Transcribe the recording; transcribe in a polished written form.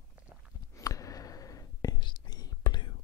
Is the blue.